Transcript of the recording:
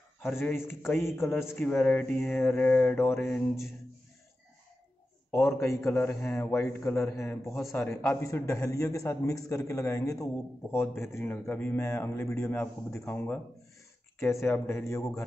हर जगह इसकी कई कलर्स की वैरायटी है, रेड, ऑरेंज और कई कलर हैं, वाइट कलर हैं, बहुत सारे। आप इसे डहलिया के साथ मिक्स करके लगाएंगे तो वो बहुत बेहतरीन लगेगा। अभी मैं अगले वीडियो में आपको दिखाऊंगा कैसे आप डहलिया को घर।